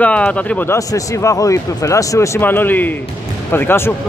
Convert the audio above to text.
Τα τρίποντά σου, εσύ Βάχο το φελά σου, εσύ Μανώλη τα δικά σου.